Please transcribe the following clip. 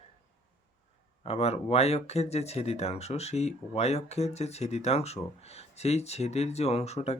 আবার ওয়াই অক্ষের যে ছেদিতাংশ, সেই ওয়াই অক্ষের যে ছেদিতাংশ, সেই ছেদের যে অংশটাকে।